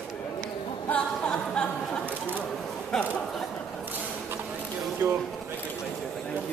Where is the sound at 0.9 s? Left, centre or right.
Centre.